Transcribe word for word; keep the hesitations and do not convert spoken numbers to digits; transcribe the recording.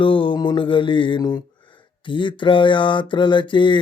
మునగలేను. తీర్థయాత్రల.